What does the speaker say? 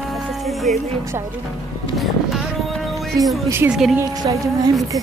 My sister is very, very excited. See, she's getting excited, man, because.